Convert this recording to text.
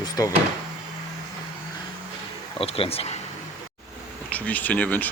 Pustowy. Odkręcam. Oczywiście nie wiem, czy